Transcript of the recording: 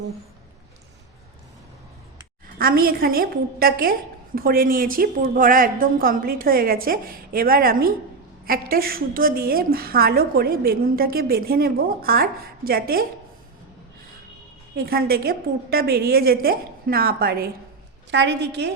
আমি এখানে পুরটাকে ভরে নিয়েছি, পুর ভরা একদম কমপ্লিট হয়ে গেছে। এবার আমি একটা সুতো দিয়ে ভালো করে বেগুনটাকে বেঁধে নেব, আর যাতে এখান থেকে পুরটা বেরিয়ে যেতে না পারে। চারিদিকে।